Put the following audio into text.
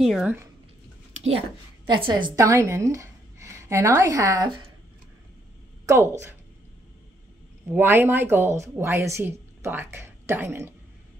Here, yeah, that says diamond, and I have gold. Why am I gold? Why is he black diamond?